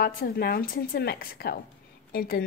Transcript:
Lots of mountains in Mexico. In the